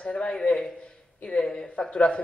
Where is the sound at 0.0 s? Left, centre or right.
Left.